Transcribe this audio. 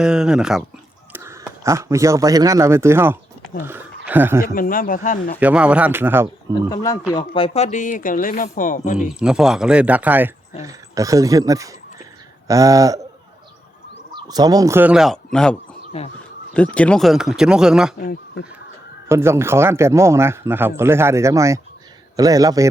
อนะครับ อ่ะ แม่เขียวก็ไปเฮ็ดงานแล้วแม่ตุ้ยเฮา เจ็บมันมาบ่ทันเนาะ เดี๋ยวมาบ่ทันนะครับ มันกำลังสิออกไปพอดีก็เลยมาพ้อพอดี มาพ้อก็เลยดักทาย ก็ครึ่งชุดนาที 2 โมงครึ่งแล้วนะครับ ค่ะ หรือ 7 โมงครึ่ง 7 โมงครึ่งเนาะ เออ เพิ่นต้องเข้างาน 8 โมงนะครับ ก็เลยถ่ายได้จักหน่อย ก็เลยเราไปเฮ็ด